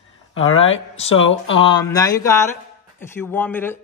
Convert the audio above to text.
All right, so now you got it. If you want me to